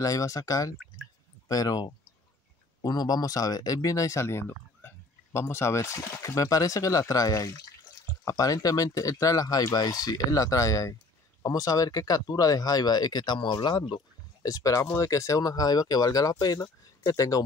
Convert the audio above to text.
La iba a sacar, pero uno vamos a ver. Él viene ahí saliendo. Vamos a ver si me parece que la trae ahí. Aparentemente él trae la jaiba ahí, sí, él la trae ahí. Vamos a ver qué captura de jaiba es que estamos hablando. Esperamos de que sea una jaiba que valga la pena, que tenga un